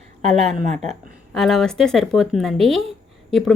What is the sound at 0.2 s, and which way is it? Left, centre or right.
Speech, right.